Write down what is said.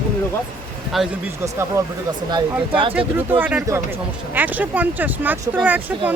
15 গজ আর একজন 20 গজ কাপড় অল্প একটু কাছে নাই, যার অল্প আছে, দ্রুত অর্ডার করবেন। সমস্যা নেই। 150, মাত্র 150।